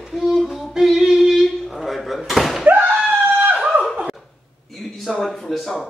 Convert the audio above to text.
All right, brother. You sound like you're from the South.